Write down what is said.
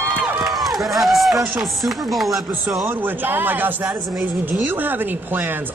Going to have a special Super Bowl episode, which, oh my gosh, that is amazing. Do you have any plans?